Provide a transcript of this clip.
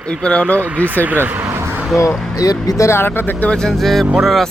ওই পারে হলো গ্রিস সাইপ্রাস। তো এর ভিতরে আর একটা দেখতে পাচ্ছেন যে বর্ডার।